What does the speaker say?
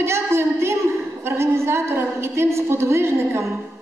Дякуємо тим організаторам і тим сподвижникам.